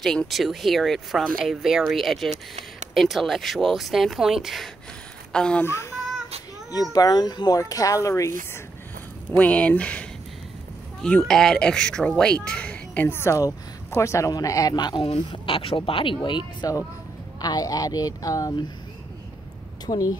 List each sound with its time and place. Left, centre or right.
0.0 s speech: centre
0.3 s speech: centre
5.3 s speech: centre
5.7 s speech: left
6.7 s speech: left
9.4 s a woman's voice: left
13.2 s speech: left
14.3 s speech: left
16.2 s speech: left
19.9 s speech: left